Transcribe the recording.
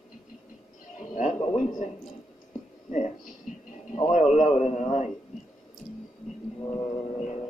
I haven't got a win. Now, high or lower than an 8.